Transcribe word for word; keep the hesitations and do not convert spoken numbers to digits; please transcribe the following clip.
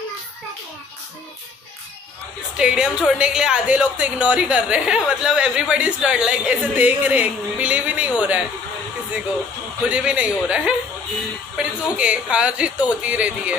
Stadium छोड़ने के लिए आधे लोग तो इग्नोर ही कर रहे हैं, मतलब everybody start like ऐसे देख रहे हैं, बिलीव ही नहीं हो रहा है किसी को, मुझे भी नहीं हो रहा है, but it's okay, हार जीत तो होती ही रहती है।